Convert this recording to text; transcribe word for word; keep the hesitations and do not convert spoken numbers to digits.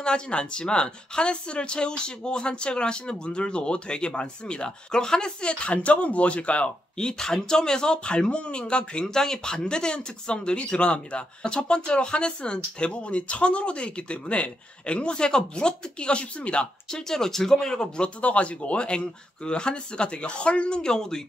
흔하진 않지만 하네스를 채우시고 산책을 하시는 분들도 되게 많습니다. 그럼 하네스의 단점은 무엇일까요? 이 단점에서 발목링과 굉장히 반대되는 특성들이 드러납니다. 첫 번째로 하네스는 대부분이 천으로 되어 있기 때문에 앵무새가 물어뜯기가 쉽습니다. 실제로 질겅질겅 물어뜯어가지고 앵, 그 하네스가 되게 헐는 경우도 있고.